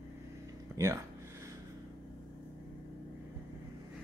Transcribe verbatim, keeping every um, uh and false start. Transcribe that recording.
Yeah.